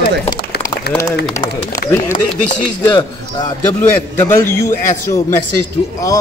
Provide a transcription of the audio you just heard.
Very good. This is the WHO message to all.